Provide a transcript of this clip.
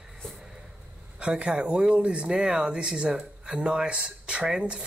Okay, oil is now, this is a nice trend.